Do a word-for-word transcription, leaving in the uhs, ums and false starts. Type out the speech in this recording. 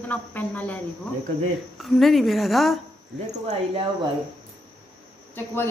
इतना पेन ना ले रही हो। देख दे। हमने नहीं बेरा था। देखो भाई, लाओ भाई। चकवा।